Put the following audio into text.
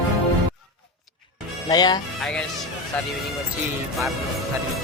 Laya. Hi guys, ఒకసారి evening వచ్చి park ఒకసారి.